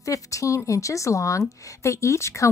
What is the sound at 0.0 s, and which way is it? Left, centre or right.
A woman's voice, left.